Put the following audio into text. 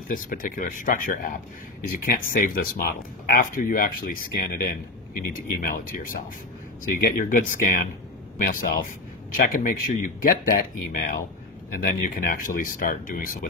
This particular StruXure app is you can't save this model. After you actually scan it in, you need to email it to yourself. So you get your good scan, mail yourself, check and make sure you get that email, and then you can actually start doing some with.